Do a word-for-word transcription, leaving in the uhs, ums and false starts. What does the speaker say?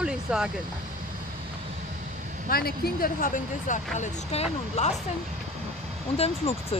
Soll ich sagen? Meine Kinder haben gesagt, alles stehen und lassen und dem Flugzeug.